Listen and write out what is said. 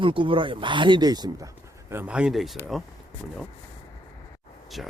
꾸불꾸불하게 많이 돼 있습니다. 예, 많이 돼 있어요. 보면요. 자,